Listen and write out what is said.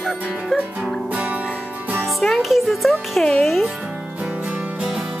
Stankies, it's okay.